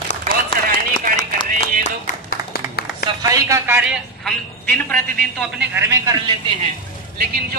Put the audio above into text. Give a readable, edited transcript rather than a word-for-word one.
बहुत सराहनीय कार्य कर रहे हैं ये लोग। सफाई का कार्य हम दिन प्रतिदिन तो अपने घर में कर लेते हैं, लेकिन जो